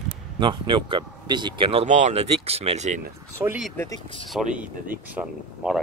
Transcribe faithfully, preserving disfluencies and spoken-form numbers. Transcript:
Noh, niisugune pisike normaalne tiks meil siin. Soliidne tiks. Soliidne tiks on Marek.